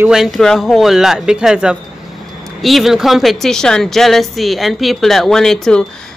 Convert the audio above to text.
You went through a whole lot because of even competition, jealousy, and people that wanted to